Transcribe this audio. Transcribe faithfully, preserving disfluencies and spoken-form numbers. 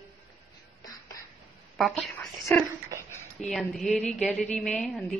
पापा के पास चलो। ये अंधेरी गैलरी में अंधेरी।